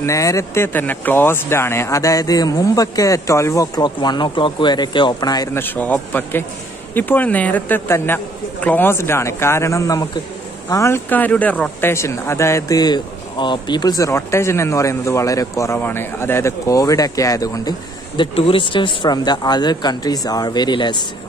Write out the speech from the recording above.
നേരത്തെ തന്നെ ക്ലോസ്ഡ് ആണ്. അതായത് മുമ്പൊക്കെ 12 o'clock 1 o'clock വരെയൊക്കെ ഓപ്പൺ ആയിരുന്ന ഷോപ്പൊക്കെ ഇപ്പോൾ നേരത്തെ തന്നെ ക്ലോസ്ഡ് ആണ്. കാരണം നമുക്ക് ആൾക്കാരുടെ റൊട്ടേഷൻ, അതായത് പീപ്പിൾസ് റൊട്ടേഷൻ എന്ന് പറയുന്നത് വളരെ കുറവാണ്. അതായത് കോവിഡൊക്കെ ആയതുകൊണ്ട് the tourists from the other countries are very less.